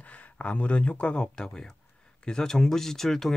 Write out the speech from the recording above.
아무런 효과가 없다고 해요. 그래서 정부 지출을 통해.